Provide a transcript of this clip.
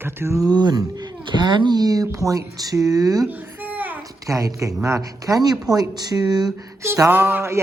การ์ตูน Can you point to ผีเสื้อ ไก่เก่งมาก Can you point to star?